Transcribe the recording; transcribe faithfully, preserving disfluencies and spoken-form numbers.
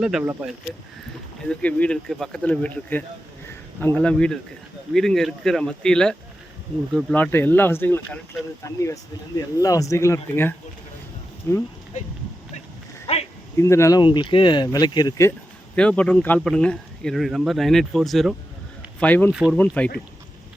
Develop ஆகிருக்கு. எதிர்க்க வீடு இருக்குது, பக்கத்தில் வீடு இருக்குது, அங்கெல்லாம் வீடு இருக்குது. வீடுங்க இருக்கிற மத்தியில் உங்களுக்கு பிளாட்டு, எல்லா வசதிகளும், கரண்ட்லேருந்து தண்ணி வசதியிலேருந்து எல்லா வசதிகளும் இருக்குங்க. ம் இந்த நிலம் உங்களுக்கு விலைக்கு இருக்குது. தேவைப்படுறவங்க கால் பண்ணுங்கள். என்னுடைய number nine eight four zero five one four one five two.